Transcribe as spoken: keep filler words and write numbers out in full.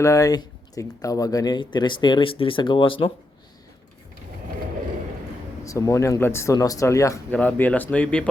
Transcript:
Sig tawagan niya, tiris-tiris diri sa gawas, no. So mo ni ang Gladstone, Australia. Grabe, alas nuwebe pa.